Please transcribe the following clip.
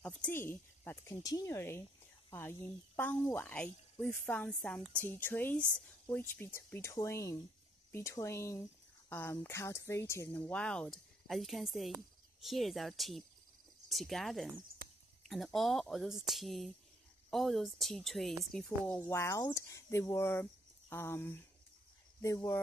Of tea, but continually in Bangwai we found some tea trees which between cultivated and wild. As you can see, here is our tea garden, and all those tea trees before wild, they were.